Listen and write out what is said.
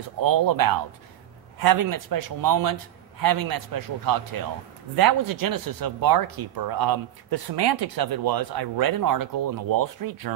All about having that special moment, having that special cocktail. That was the genesis of Barkeeper. The semantics of it was I read an article in the Wall Street Journal.